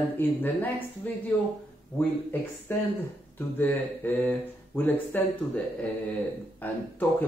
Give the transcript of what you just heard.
And in the next video, we'll extend to the and talk.